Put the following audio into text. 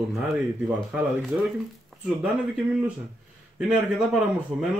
Τον Άρη, τη Βαλχάλα, δεν ξέρω, και τους ζωντάνευε και μιλούσαν. Είναι αρκετά παραμορφωμένο.